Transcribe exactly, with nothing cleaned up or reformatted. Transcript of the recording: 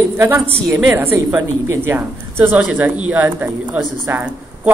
要让姐妹来这里分离变这样，这时候写成 E N 等于二十三。